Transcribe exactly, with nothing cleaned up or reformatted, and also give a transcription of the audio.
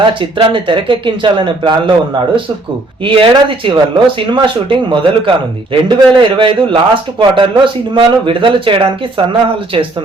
చిత్రాన్ని తెరకెక్కించాలనే ప్లాన్ లో ఉన్నాడు సుక్కు. ఈ ఏడాది చివర్లో సినిమా షూటింగ్ మొదలు కానుంది. రెండు వేల ఇరవై ఐదు లాస్ట్ క్వార్టర్ లో సినిమాను విడుదల చేయడానికి సన్నాహాలు చేస్తున్నారు.